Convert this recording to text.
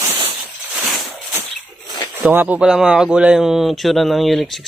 Ito nga po pala mga kagulay yung tsura ng Unit.